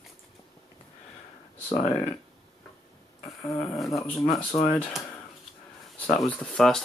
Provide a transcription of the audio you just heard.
So that was on that side. So that was the first